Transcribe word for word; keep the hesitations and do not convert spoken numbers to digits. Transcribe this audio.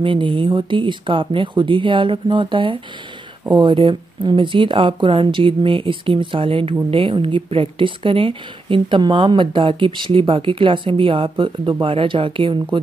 में नहीं होती, इसका आपने खुद ही ख्याल रखना होता है। और मज़ीद आप कुरान मजीद में इसकी मिसालें ढूंढें, उनकी प्रैक्टिस करें। इन तमाम मद्दात की पिछली बाकी क्लासें भी आप दोबारा जाके उनको।